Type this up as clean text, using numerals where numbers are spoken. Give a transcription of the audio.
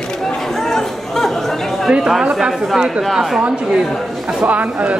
Peter, help effe, Peter, effe ein handje gaeve. Effe aan,